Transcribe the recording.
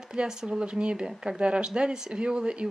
Отплясывала в небе, когда рождались Виола и.